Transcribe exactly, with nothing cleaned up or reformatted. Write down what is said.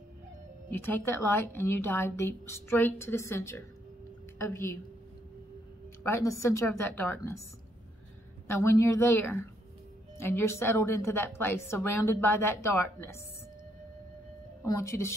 You take that light and you dive deep straight to the center of you, right in the center of that darkness. Now, when you're there and you're settled into that place, surrounded by that darkness, I want you to